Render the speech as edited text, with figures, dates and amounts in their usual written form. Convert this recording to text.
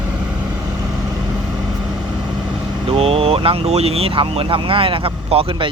ดูนั่งดูอย่างนี้ทำเหมือนทำง่ายนะครับ พอขึ้นไป